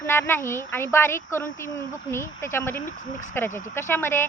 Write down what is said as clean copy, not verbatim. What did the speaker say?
नाही आणि बारीक करून ती बुकणी त्याच्यामध्ये मिक्स करायची. कशामध्ये?